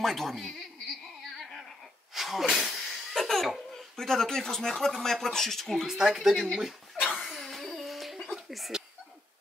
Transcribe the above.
Mai dormim. Păi da, dar tu ai fost mai aproape, mai aproape și ești culcă. Stai că dă din mâini.